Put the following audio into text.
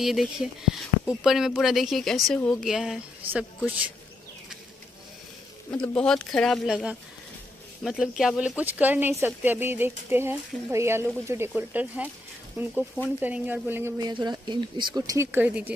ये देखिए ऊपर में पूरा देखिए कैसे हो गया है सब कुछ, मतलब बहुत ख़राब लगा, मतलब क्या बोले, कुछ कर नहीं सकते। अभी देखते हैं भैया लोग जो डेकोरेटर हैं उनको फ़ोन करेंगे और बोलेंगे भैया थोड़ा इसको ठीक कर दीजिए।